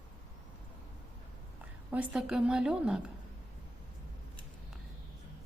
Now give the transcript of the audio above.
Ось такий малюнок.